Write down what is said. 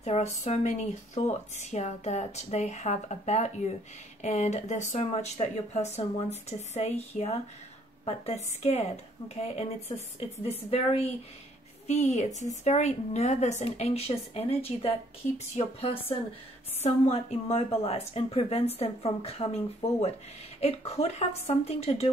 There are so many thoughts here that they have about you, and there's so much that your person wants to say here, but they're scared, okay? And it's this very fear, it's this very nervous and anxious energy that keeps your person somewhat immobilized and prevents them from coming forward. It could have something to do